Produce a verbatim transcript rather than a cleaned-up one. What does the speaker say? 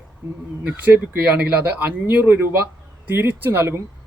നിക്ഷേപിക്കുകയാണെങ്കിൽ അത് അഞ്ഞൂറ് രൂപ തിരിച്ചു നൽകും.